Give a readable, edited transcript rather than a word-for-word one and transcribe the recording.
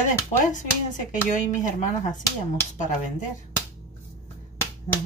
Después, fíjense que yo y mis hermanas hacíamos para vender.